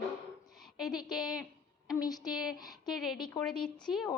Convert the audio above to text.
এদিকে মিষ্টিকে রেডি করে দিচ্ছি।